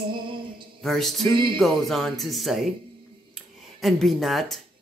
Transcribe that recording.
Verse 2 goes on to say, and be not